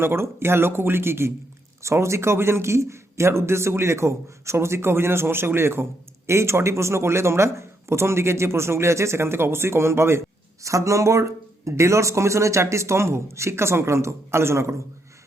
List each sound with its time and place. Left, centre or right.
0.0 s a man's voice: right